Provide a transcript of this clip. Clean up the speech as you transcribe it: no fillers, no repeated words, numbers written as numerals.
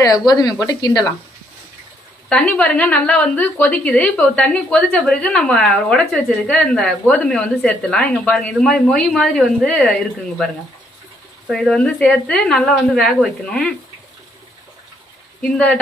கோதுமையை போட்டு கிண்டலாம். தண்ணி பாருங்க நல்லா வந்து கொதிக்குது. இப்போ தண்ணி கொதிச்ச பிறகு நம்ம உடச்சி வச்சிருக்க இந்த கோதுமையை வந்து சேர்த்துலாம். இங்க பாருங்க, இது மாதிரி மொய் மாதிரி வந்து இருக்குங்க பாருங்க. ஸோ இதை வந்து சேர்த்து நல்லா வந்து வேக வைக்கணும். இந்த